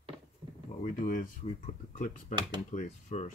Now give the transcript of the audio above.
What we do is we put the clips back in place first.